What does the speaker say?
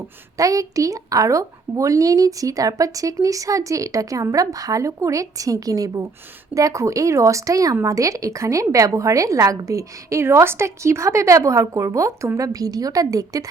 তাই একটি আরও বোল নিয়ে নিচ্ছি, তারপর ছেঁকনির সাহায্যে এটাকে আমরা ভালো করে ছেঁকে নেব। দেখো, এই রসটাই আমাদের এখানে ব্যবহারে লাগবে। এই রসটা কিভাবে ব্যবহার করব তোমরা ভিডিওটা দেখতে।